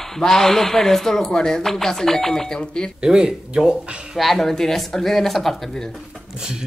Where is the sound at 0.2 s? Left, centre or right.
Centre.